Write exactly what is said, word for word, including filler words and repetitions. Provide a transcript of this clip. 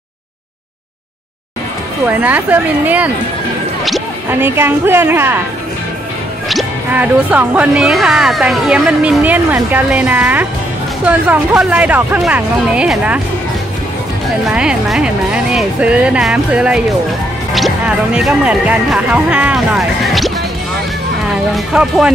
สวยนะเสื้อมินเนี่ยน อันนี้แก๊งเพื่อนค่ะ อ่าดูสองคนนี้ค่ะ แต่งเอี้ยมเป็นมินเนี่ยนเหมือนกันเลยนะ ส่วนสองคนลายดอกข้างหลังตรงนี้เห็นไหม เห็นไหมเห็นไหมเห็นไหมนี่ซื้อน้ำซื้ออะไรอยู่ อ่าตรงนี้ก็เหมือนกันค่ะห้าวๆหน่อย อ่าอย่างครอบครัว